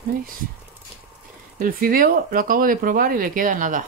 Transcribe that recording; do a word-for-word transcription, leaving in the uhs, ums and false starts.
¿Veis? El fideo lo acabo de probar y le queda nada.